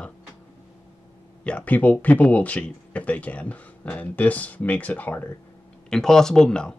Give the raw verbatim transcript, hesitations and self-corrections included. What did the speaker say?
Yeah, people, people will cheat if they can, and this makes it harder. Impossible? No.